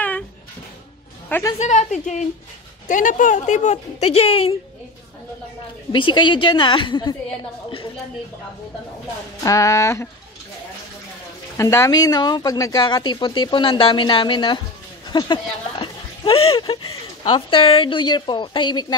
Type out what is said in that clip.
Asan sila, Ate Jane? Kayo na po, Tibot. Ate Jane. Busy kayo dyan, ah. Kasi yan ang ulan eh, baka abutan ng ulan. Ah. Ang dami, no? Pag nagkakatipon-tipon, ang dami namin, no? After New Year po, tahimik na.